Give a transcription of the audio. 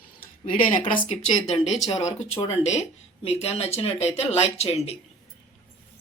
వీడియోని ఎక్కడ స్కిప్ చేయొద్దండి, చివరి వరకు చూడండి. మీకు కానీ నచ్చినట్టయితే లైక్ చేయండి.